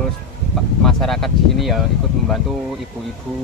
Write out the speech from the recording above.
Terus masyarakat di sini ya ikut membantu ibu-ibu.